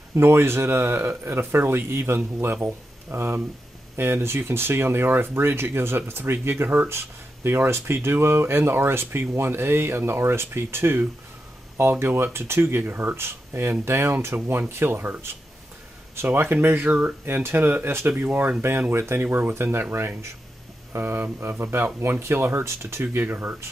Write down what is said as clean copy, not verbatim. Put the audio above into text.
Noise at a fairly even level. And as you can see on the RF bridge, it goes up to 3 gigahertz. The RSPduo and the RSP1A and the RSP2 all go up to 2 gigahertz and down to 1 kilohertz. So I can measure antenna SWR and bandwidth anywhere within that range of about 1 kilohertz to 2 gigahertz.